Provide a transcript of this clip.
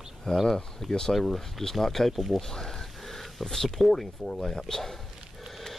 I don't know. I guess they were just not capable of supporting 4 lamps.